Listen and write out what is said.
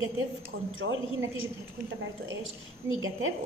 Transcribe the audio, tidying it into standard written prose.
Negative control، اللي هي النتيجة بدها تكون تبعته إيش؟ Negative.